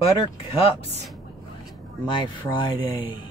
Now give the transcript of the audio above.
Buttercups, my Friday.